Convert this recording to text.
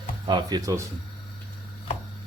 Afiyet olsun.